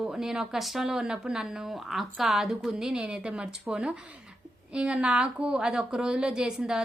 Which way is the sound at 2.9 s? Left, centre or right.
Right.